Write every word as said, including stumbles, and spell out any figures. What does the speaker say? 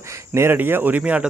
நேரடியாக உரிமையாளர்.